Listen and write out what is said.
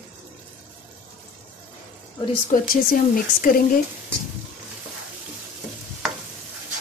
और इसको अच्छे से हम मिक्स करेंगे।